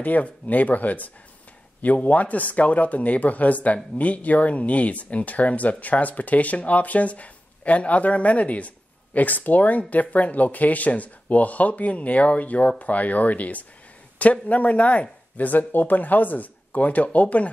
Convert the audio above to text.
Of neighborhoods. You'll want to scout out the neighborhoods that meet your needs in terms of transportation options and other amenities. Exploring different locations will help you narrow your priorities. Tip number 9, visit open houses. Going to open